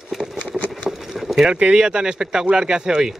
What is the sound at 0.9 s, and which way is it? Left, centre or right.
Clip-clop, right.